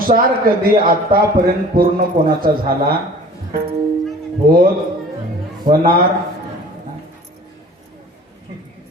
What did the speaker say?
संसार कधी आतापर्यंत पूर्ण कोणाचा झाला? होत, होणार.